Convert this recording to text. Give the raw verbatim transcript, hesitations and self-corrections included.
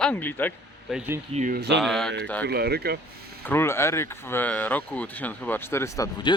Anglii, tak? Tutaj dzięki żonie Tak, tak. króla Eryka. Król Eryk w roku tysiąc czterysta dwudziestym.